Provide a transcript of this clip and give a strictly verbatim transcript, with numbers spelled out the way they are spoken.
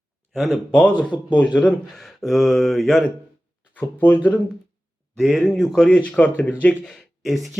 Yani bazı futbolcuların e, yani futbolcuların değerini yukarıya çıkartabilecek eski.